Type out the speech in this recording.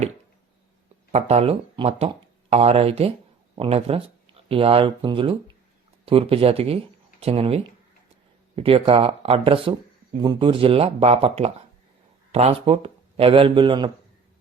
పట్టాలు మొత్తం 6 అయితే ఉన్నాయి ఫ్రెండ్స్. ఈ 6 పుంజులు తూర్పు జాతికి చెందినవి. వీటి యొక్క అడ్రస్ గుంటూరు జిల్లా బాపట్ల. ట్రాన్స్పోర్ట్ అవైలబుల్ ఉన్న.